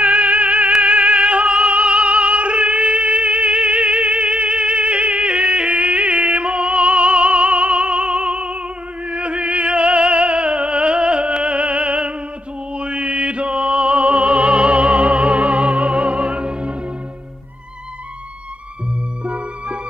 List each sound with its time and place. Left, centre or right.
0.0 s music: right
2.8 s music: right
19.2 s music: right